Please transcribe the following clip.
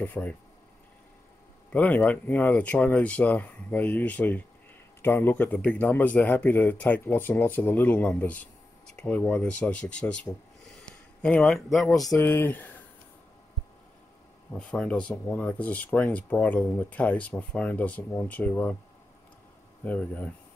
For free. But anyway, you know, the Chinese, they usually don't look at the big numbers. They're happy to take lots and lots of the little numbers. It's probably why they're so successful. Anyway, that was the... My phone doesn't want to, because the screen's brighter than the case, my phone doesn't want to... There we go.